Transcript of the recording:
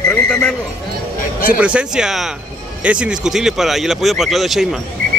Pregúntame algo. Su presencia es indiscutible y el apoyo para Claudia Sheinbaum.